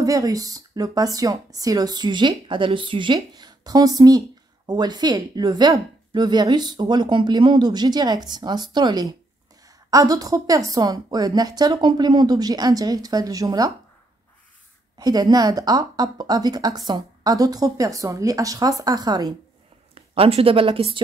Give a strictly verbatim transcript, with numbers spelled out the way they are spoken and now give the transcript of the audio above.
Virus, le patient, c'est le sujet، هذا le sujet. Transmis هو الفعل، le verbe. Le virus هو le complément d'objet direct، غنسطرو عليه. À d'autres personnes، وعندنا حتى le complément d'objet indirect في هذه الجملة، حيت عندنا هاد à avec accent، à d'autres personnes، لأشخاص اخرين. غنمشيو دابا la question.